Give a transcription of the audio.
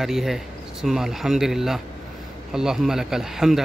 जारी है। सुम्मा अल्हम्दुलिल्लाह, अल्लाहुम्मा लकल हम्द।